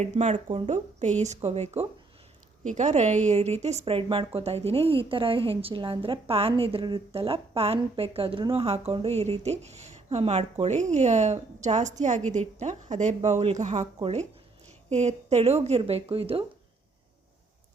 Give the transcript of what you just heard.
ಮಾಡಿಕೊಂಡು ಬೇಯಿಸ್ಕೋಬೇಕು. ಈಗ ಈ ರೀತಿ ಸ್ಪ್ರೆಡ್ ಮಾಡ್ಕೋತಾ ಇದ್ದೀನಿ. ಈ ಥರ ಹೆಂಚಿಲ್ಲ ಅಂದರೆ ಪ್ಯಾನ್ ಇದ್ರಿರುತ್ತಲ್ಲ, ಪ್ಯಾನ್ ಬೇಕಾದ್ರೂ ಹಾಕ್ಕೊಂಡು ಈ ರೀತಿ ಮಾಡ್ಕೊಳ್ಳಿ. ಜಾಸ್ತಿ ಆಗಿದ್ದ ಹಿಟ್ಟನ್ನ ಅದೇ ಬೌಲ್ಗೆ ಹಾಕ್ಕೊಳ್ಳಿ. ತೆಳುಗಿರಬೇಕು ಇದು.